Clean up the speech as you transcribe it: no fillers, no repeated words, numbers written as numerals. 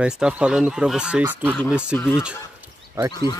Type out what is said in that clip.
Vai estar falando pra vocês tudo nesse vídeo aqui.